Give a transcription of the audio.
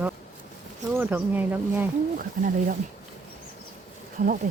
โอ้ดอกใหญ่ดอกใหญ่ โอ้ค่ะขนาดเลยดอกนี่เขาเลาะไป